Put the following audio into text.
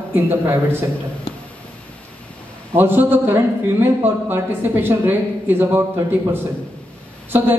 in the private sector. Also, the current female participation rate is about 30%. So there